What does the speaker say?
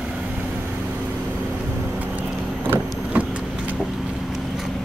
(no speech)